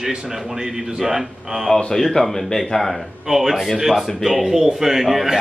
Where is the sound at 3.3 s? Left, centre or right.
Centre.